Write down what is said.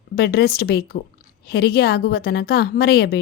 Bed rest ಬೇಕು. ಹೆರಿಗೆ ಆಗುವ ತನಕ ಮರೆಯಬೇಡಿ.